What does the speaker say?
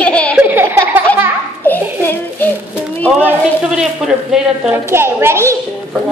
Oh, I think somebody had put her plate at the... Okay, ready?